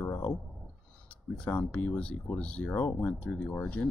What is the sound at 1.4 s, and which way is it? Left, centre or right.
Speech, centre.